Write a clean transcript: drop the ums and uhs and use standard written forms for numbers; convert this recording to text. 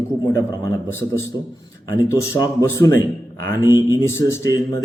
खूप मोठ्या प्रमाणात बसत असतो आणि तो शॉक बसू नये आणि इनिशियल स्टेजमध्ये.